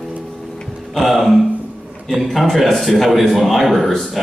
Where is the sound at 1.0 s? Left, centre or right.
Centre.